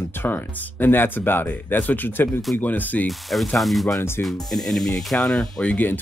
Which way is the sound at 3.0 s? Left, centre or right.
Centre.